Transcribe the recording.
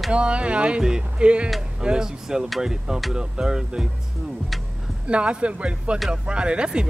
A little bit. Yeah. Unless you celebrated Thump It Up Thursday too. Nah, I celebrated Fuck It Up Friday. That's even